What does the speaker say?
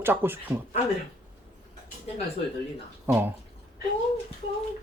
잡고 싶은 거. 안에 생각 소리 들리나? 어.